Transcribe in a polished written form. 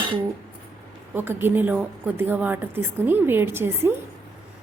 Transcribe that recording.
ఒక గిన్నెలో కొద్దిగా వాటర్ తీసుకుని వేడి చేసి.